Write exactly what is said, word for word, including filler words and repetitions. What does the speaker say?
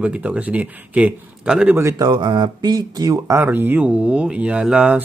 Bagi tahu kat sini. Okey, kalau dia bagi tahu uh, P Q R U ialah